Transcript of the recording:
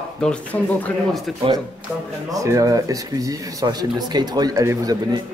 Dans le centre d'entraînement du Stade Toulousain. C'est exclusif sur la chaîne de Skytroy, allez vous abonner.